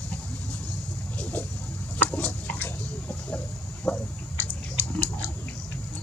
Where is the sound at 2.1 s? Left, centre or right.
Left.